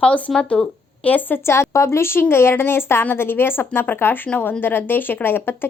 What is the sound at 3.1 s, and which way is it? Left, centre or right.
A woman's voice, left.